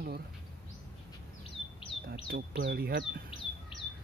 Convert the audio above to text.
Lur. Kita coba lihat.